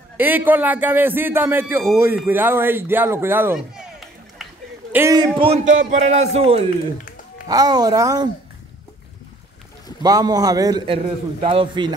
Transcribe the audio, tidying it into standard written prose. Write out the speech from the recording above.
Y con la cabecita metió. Uy, cuidado, ey, diablo, cuidado. Y punto para el azul. Ahora vamos a ver el resultado final.